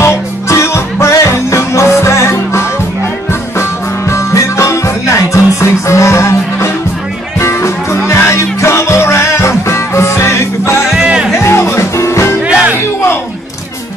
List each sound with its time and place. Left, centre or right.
0.0 s music: left
11.0 s music: centre
11.3 s music: left